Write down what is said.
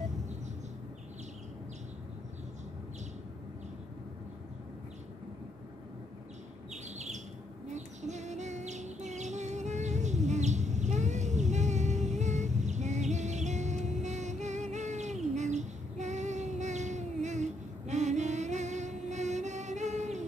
(no speech)